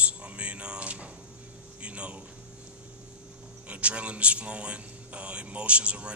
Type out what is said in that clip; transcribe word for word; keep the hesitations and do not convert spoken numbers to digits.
I mean, um, you know, adrenaline is flowing, uh, emotions are running.